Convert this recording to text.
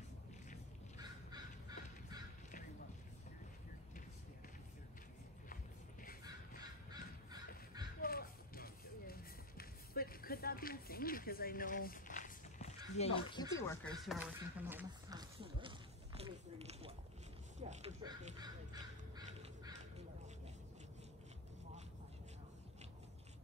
Tell you what, you're the stand considered Well, No, I'm kidding. yeah. But could that be a thing? Because I know the No, IUPUI workers who are working from home have to work from 8:30 to 4. Yeah, for sure. There's like, they don't get to modify their hours at all.